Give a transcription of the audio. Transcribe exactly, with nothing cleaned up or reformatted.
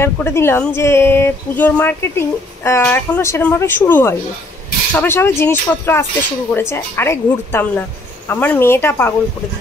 করে দিলাম যে পুজোর মার্কেটিং এখনও সেরকমভাবে শুরু হয়নি, সবে সবে জিনিসপত্র আসতে শুরু করেছে। আরে ঘুরতাম না, আমার মেয়েটা পাগল করে দিল।